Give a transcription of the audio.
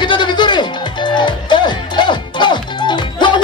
Kidogo vizuri.